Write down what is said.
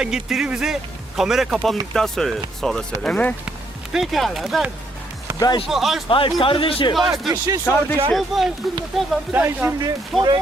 Gittiğini bize kamera kapandıktan sonra söyledi. Evet. Pekala ben topu açtım. Hayır kardeşim. Bak bir şey soracağım. Kardeşim. Topu açtım da tamam bir dakika. Sen şimdi buraya